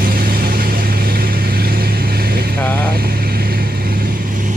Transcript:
สวัสดีครับ